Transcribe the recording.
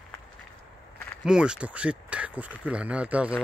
Muistoksi sitten, koska kyllähän nämä täältä.